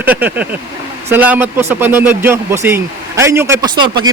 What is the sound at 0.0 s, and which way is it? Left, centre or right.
Speech, centre.